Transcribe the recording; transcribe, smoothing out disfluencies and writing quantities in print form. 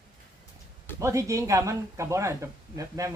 บ่ ที่จริงกะมันกะบ่นั่น แม่น